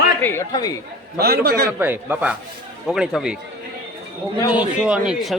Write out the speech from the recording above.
28, 26 રૂપિયા ભાઈ બાપા, 1926. 1926.